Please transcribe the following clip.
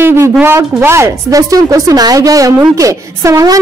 विभागवार सदस्यों को सुनाया गया एवं उनके समाधान।